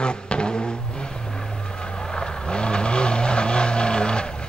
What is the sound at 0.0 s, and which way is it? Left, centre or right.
Vehicle, left.